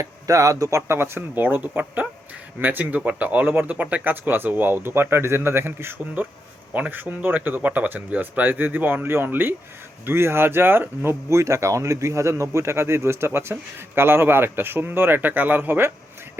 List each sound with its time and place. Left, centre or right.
0.0 s speech: right
0.8 s speech: right